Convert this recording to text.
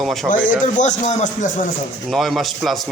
মাস হবে? এটার বয়স 9 মাস প্লাস মাইনাস হবে। 9 মাস প্লাস।